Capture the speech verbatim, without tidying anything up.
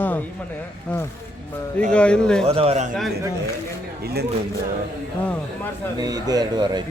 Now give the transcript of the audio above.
ಹಾಂ, ಈಗ ಇಲ್ಲಿ ಹೋದ ವಾರ ಅಂಗಡಿ ಇಲ್ಲಿಂದ ಒಂದು. ಹಾಂ. ಇನ್ನು ಇದು ಎರಡು ವಾರ ಆಯ್ತು.